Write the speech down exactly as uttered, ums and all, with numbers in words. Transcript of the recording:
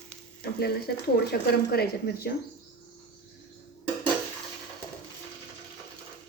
आपल्याला अशा थोड्याशा गरम करायच्यात मिरच्या.